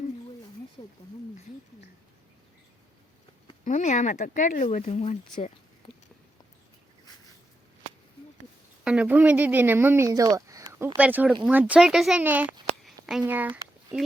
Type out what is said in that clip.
Mummy, આમાં તો કેટલું બધું મધ છે. અને ભૂમિ દીદી ને મમ્મી જો ઉપર થોડુંક મધ છોટ્યું છે ને અહીંયા.